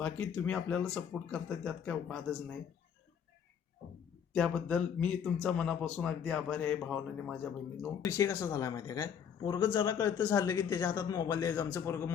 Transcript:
बाकी तुम्ही आपल्याला सपोर्ट करताय, त्यात काय वादच नाही. त्याबद्दल मी तुमचा मनापासून अगदी आभारी आहे भावनाने माझ्या बहिणीनो. विषय कसा झाला माहिती आहे काय, पोरगं जरा कळतं झालं की त्याच्या हातात मोबाईल द्यायचा. आमचं पोरगं.